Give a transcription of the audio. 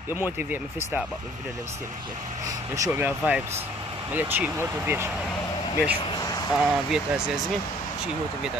You motivate me to start back my video them still. Yeah. You show me your vibes. I get cheap motivation. Motivators, you see me? Cheap motivators.